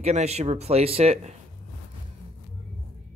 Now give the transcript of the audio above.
Again, I should replace it.